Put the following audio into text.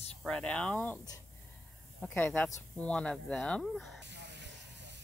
Spread out. Okay, that's one of them.